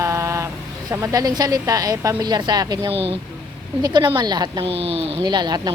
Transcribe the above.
Sa madaling salita, eh pamilyar sa akin yung, hindi ko naman lahat ng nila lahat ng.